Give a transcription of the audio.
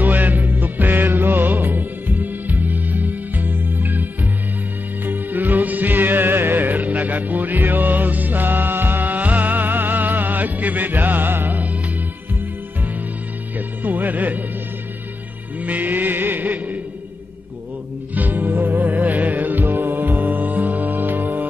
En tu pelo, luciérnaga curiosa que verá que tú eres mi consuelo.